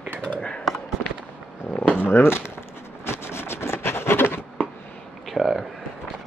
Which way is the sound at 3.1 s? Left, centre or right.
Left.